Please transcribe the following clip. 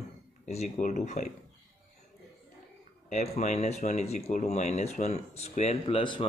Is equal to 5. F minus 1 is equal to minus 1 square plus 1.